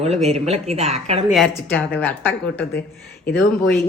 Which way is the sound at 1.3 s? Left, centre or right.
Centre.